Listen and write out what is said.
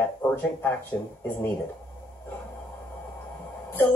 That urgent action is needed.